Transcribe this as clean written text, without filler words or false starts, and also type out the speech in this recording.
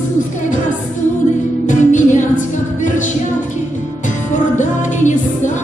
Французской простуды менять, как перчатки, Форда и Ниссана.